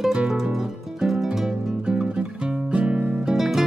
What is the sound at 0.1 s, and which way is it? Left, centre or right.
Music, centre.